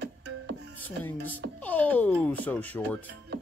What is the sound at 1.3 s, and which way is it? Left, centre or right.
Speech, centre.